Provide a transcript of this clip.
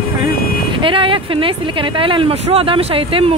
إيه رأيك في الناس اللي كانت قايله ان المشروع ده مش هيتم؟